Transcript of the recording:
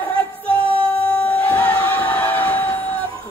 Hexo!